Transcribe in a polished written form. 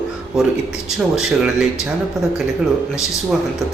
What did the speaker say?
ಅವರು ಇತ್ತೀಚಿನ ವರ್ಷಗಳಲ್ಲಿ ಜಾನಪದ ಕಲೆಗಳು ನಶಿಸುವ ಹಂತದಲ್ಲಿ.